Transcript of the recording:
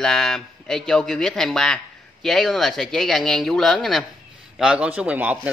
Là Echo QX 23, chế của nó là xài chế ra ngang vú lớn nè. Rồi con số 11 này.